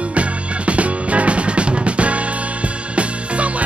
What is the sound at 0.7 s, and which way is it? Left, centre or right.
Music, right.